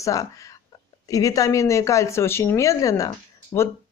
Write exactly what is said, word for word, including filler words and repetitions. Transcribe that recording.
И витамины, и кальций очень медленно. Вот.